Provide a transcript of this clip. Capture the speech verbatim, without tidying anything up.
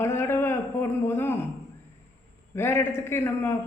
பல தடவை போடும்போதும் வேறு இடத்துக்கு நம்ம.